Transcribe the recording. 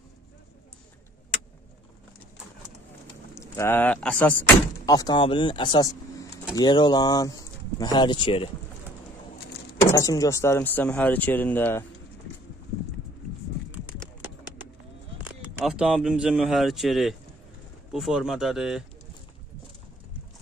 Və əsas avtomobilin əsas yeri olan mühərrik yeri. Çəkim göstərim sizə mühərrik yerində. Avtomobilimizin mühərrik yeri bu formadadır.